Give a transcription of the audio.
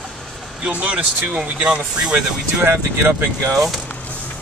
You'll notice too when we get on the freeway that we do have the get up and go.